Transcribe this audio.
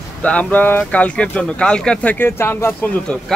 তা আমরা কালকের জন্য, কালকের থেকে চাঁদ রাত পর্যন্ত।